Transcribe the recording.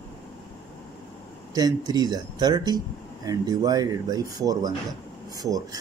10 3 is 30 and divided by 4 1 is 4.